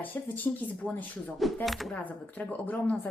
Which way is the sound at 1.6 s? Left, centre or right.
Centre.